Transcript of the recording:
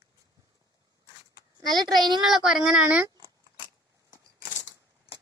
നല്ല ട്രെയിനിങ് ഉള്ള കുരങ്ങനാണ്.